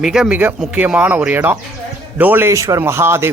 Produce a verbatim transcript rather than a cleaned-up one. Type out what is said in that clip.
மிக மிக முக்கியமான ஒரு இடம் டோலேஸ்வர் மகாதேவ்.